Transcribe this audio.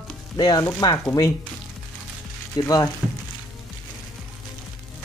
Đây là nút bạc của mình. Tuyệt vời.